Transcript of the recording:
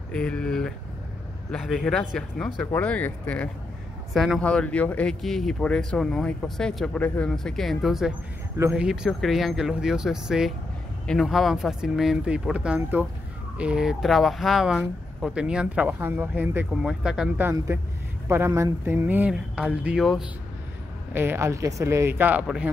Las desgracias, ¿no? ¿Se acuerdan? Se ha enojado el dios X y por eso no hay cosecha, por eso no sé qué. Entonces los egipcios creían que los dioses se enojaban fácilmente y por tanto trabajaban o tenían trabajando a gente como esta cantante para mantener al dios al que se le dedicaba. Por ejemplo,